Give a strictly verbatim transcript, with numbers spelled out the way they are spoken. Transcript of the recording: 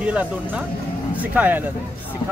කියලා දුන්නා සිකා ඇල. සිකා.